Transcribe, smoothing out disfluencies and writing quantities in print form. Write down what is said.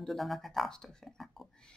Da una catastrofe. Ecco.